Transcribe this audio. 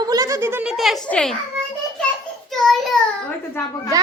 বলে তো দিদুন নিতে আসছে। ওই তো যাবো।